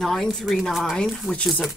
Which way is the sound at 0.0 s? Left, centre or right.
Centre.